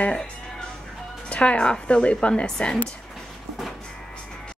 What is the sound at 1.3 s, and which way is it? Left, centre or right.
A woman's voice, left.